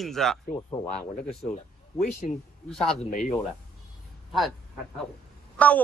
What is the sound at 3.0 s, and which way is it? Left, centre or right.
Speech, left.